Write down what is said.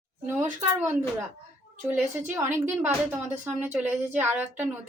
নমস্কার বন্ধুরা, চলে এসেছি অনেক দিন বাদে তোমাদের সামনে চলে এসেছি আরও একটা নতুন।